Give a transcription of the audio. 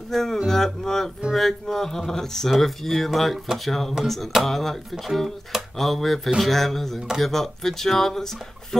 Then that might break my heart. So if you like pajamas and I like pajamas, I'll wear pajamas and give up pajamas.